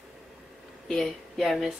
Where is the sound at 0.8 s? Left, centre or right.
Centre.